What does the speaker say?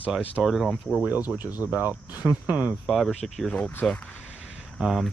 I started on four wheels, which is about 5 or 6 years old. So.